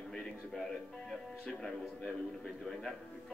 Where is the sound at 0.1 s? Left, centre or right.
Centre.